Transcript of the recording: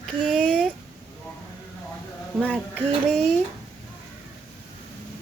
മക്കളെ.